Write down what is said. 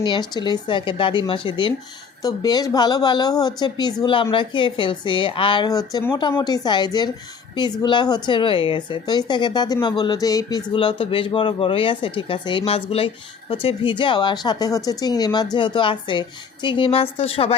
নিয়ে আসছিল ইসাকের দাদিমা সেদিন। তো বেশ ভালো ভালো হচ্ছে পিসগুলো আমরা খেয়ে ফেলছি, আর হচ্ছে মোটামুটি সাইজের পিসগুলো হচ্ছে রয়ে গেছে। তো ইসাকের দাদিমা বললো যে এই পিসগুলোও তো বেশ বড় বড়ই আছে, ঠিক আছে এই মাছগুলাই হচ্ছে ভিজাও, আর সাথে হচ্ছে চিংড়ি মাছ যেহেতু আছে, চিংড়ি মাছ তো সবাই।